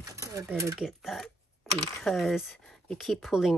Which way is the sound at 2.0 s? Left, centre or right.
Centre.